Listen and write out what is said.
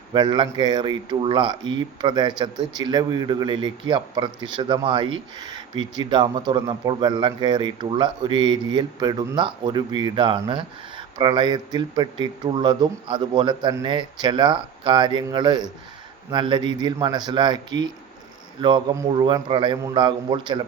വെള്ളം കയറിയിട്ടുള്ള ഈ പ്രദേശത്ത് ചില വീടുകളിലേക്ക് അപ്രത്യക്ഷിതമായി പീച്ചി ഡാം തുറന്നപ്പോൾ വെള്ളം കയറിയിട്ടുള്ള ഒരു ഏരിയയിൽ പെടുന്ന ഒരു വീടാണ്. പ്രളയത്തിൽപ്പെട്ടിട്ടുള്ളതും അതുപോലെ തന്നെ ചില കാര്യങ്ങൾ നല്ല രീതിയിൽ മനസ്സിലാക്കി ലോകം മുഴുവൻ പ്രളയമുണ്ടാകുമ്പോൾ ചില.